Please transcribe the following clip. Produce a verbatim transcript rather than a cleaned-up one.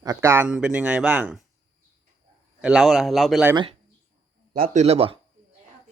อาการเป็นยังไงบ้าง ไอ้เราล่ะ เราเป็นไรไหม เราตื่นแล้วบ่